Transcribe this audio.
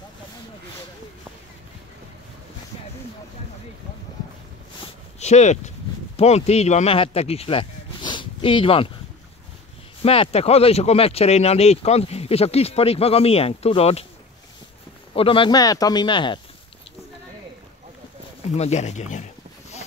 Sőt, pont így van, mehettek is le. Így van. Mehettek haza, és akkor megcserélni a négy kant, és a kis parik meg a miénk, tudod? Oda meg mehet, ami mehet. Na gyere, gyönyörű.